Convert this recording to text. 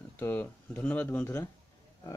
তো ধন্যবাদ বন্ধুরা।